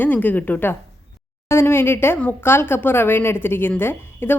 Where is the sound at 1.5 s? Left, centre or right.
Left.